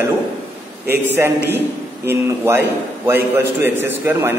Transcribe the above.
Value x and d in y, y equals to x square minus.